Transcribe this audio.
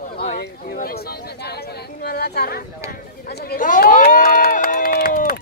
3 वाला 4।